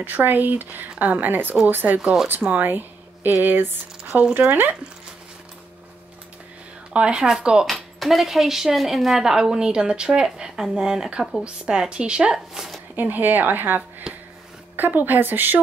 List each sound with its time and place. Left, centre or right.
0.0 s speech: right
4.3 s speech: right
6.9 s a woman's voice: centre
7.6 s a woman's voice: centre
12.9 s speech: right